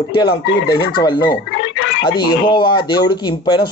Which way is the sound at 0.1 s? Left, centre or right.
Centre.